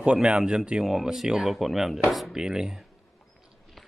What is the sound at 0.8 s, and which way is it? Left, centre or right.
A man's voice, centre.